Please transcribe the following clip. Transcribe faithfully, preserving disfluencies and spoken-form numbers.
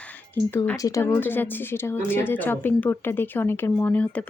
কিন্তু যেটা বলতে চাচ্ছি সেটা হচ্ছে যে চপিং বোর্ডটা দেখে অনেকের মনে হতে।